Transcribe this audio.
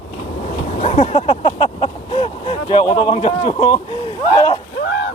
제 오도방정 중.